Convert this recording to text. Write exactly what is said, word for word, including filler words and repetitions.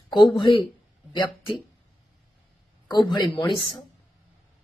କୋଉ ଭଳି ବ୍ୟକ୍ତି, କୋଉ ଭଳି ମଣିଷ।